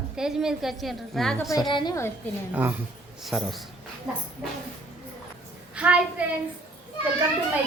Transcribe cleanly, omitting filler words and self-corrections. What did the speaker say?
Stage మీదకి వచ్చిండ్రు, రాకపోయినా వస్తున్నాను. ఆహా, సరే వస్తా. Hi friends, welcome to my